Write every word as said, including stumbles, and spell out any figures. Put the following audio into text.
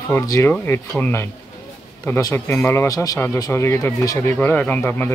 Four zero eight four nine. তো দর্শক, প্রেম ভালোবাসা, সাহায্য সহযোগিতা, বিয়ে শাদী করা একান্ত আপনাদের।